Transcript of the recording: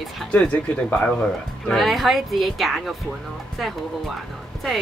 即係你自己決定擺咗佢啊？唔係，你可以自己揀個款咯，真係好好玩咯，即係。